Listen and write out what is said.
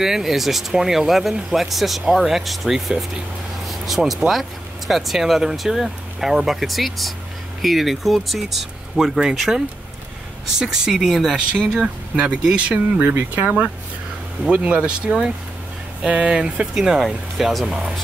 In is this 2011 Lexus RX 350. This one's black. It's got tan leather interior, power bucket seats, heated and cooled seats, wood grain trim, 6 CD and dash changer, navigation, rear view camera, wooden leather steering, and 59,000 miles.